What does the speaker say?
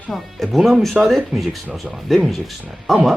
Çok. Buna müsaade etmeyeceksin o zaman. Demeyeceksin yani. Ama